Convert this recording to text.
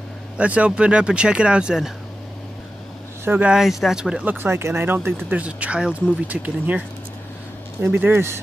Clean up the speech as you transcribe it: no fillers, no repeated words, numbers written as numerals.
Let's open it up and check it out then. So guys, that's what it looks like, and I don't think that there's a child's movie ticket in here. Maybe there is.